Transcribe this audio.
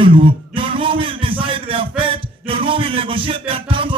Joluo. Joluo will decide their fate. Joluo will negotiate their terms.